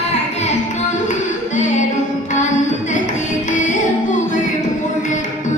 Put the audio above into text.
வழக்கம் தரும் அந்த திருப்புகழ் முழக்கம்.